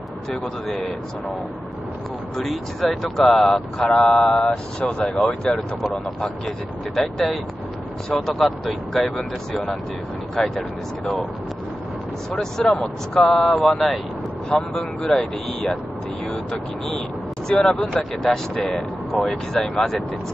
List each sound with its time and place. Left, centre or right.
0.7 s speech: centre
2.3 s speech: centre
4.4 s speech: centre
8.1 s speech: centre
12.3 s speech: centre
17.5 s speech: centre